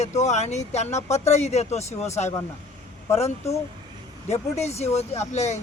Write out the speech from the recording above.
देतो आणि त्यांना पत्रही देतो CO साहेबांना, परंतु डेप्युटी CO आपले.